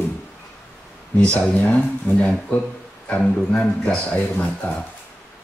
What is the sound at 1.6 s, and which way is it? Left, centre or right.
Speech, left.